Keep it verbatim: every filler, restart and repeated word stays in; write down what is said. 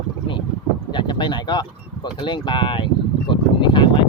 นี่ อยากจะไปไหนก็กดคันเร่งไป กดปุ่มนี้ค้างไว้